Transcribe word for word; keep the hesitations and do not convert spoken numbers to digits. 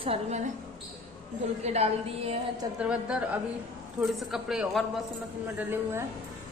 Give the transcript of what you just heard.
सारे मैंने धुल के डाल दिए हैं चद्दर वद्दर। अभी थोड़े से कपड़े और वॉशिंग मशीन में डले हुए हैं।